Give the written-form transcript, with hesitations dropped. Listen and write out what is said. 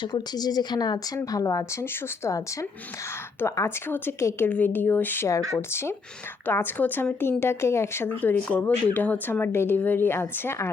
আশা করছি যে যেখানে আছেন ভালো আছেন, সুস্থ আছেন। তো আজকে হচ্ছে কেকের ভিডিও শেয়ার করছি। তো আজকে হচ্ছে আমি তিনটা কেক একসাথে তৈরি করব। দুইটা হচ্ছে আমার ডেলিভারি আছে আর